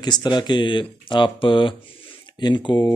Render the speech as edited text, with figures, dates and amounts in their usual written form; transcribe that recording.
किस तरह के आप इनको।